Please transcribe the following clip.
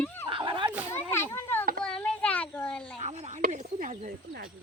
আবার আসবে, আবার আসবে। আবার আসবে, এক্ষুনি আসবে, এক্ষুনি আসবে।